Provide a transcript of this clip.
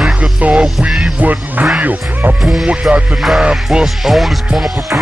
Nigga thought we wasn't real. I pulled out the 9 bust on his bumper.